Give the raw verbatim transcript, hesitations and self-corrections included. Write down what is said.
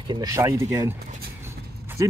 In the shade again. It's